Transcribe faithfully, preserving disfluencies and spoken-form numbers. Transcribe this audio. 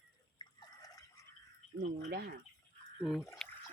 หนูได้อค่ะ อืม